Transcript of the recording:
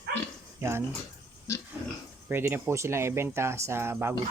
Yan. Pwede na po silang ibenta sa bago.